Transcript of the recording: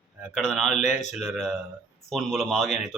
கடந்த நாளிலே சிலர் ஃபோன் மூலமாக என்னை.